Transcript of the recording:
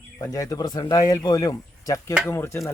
പഞ്ചായത്ത് പ്രസിഡന്റായാൽ പോലും ചക്കയൊക്കെ മുറിച്ച്.